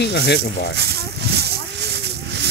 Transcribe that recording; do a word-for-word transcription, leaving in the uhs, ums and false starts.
Og hen ad vej.